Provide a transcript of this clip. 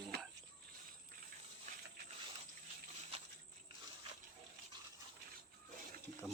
Kita.